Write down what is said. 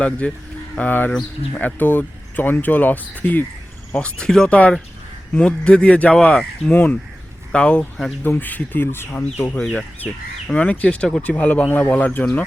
লাগছে। আর এত চঞ্চল অস্থিরতার মধ্যে দিয়ে যাওয়া মন তাও একদম শিথিল শান্ত হয়ে যাচ্ছে। আমি অনেক চেষ্টা করছি ভালো বাংলা বলার জন্য।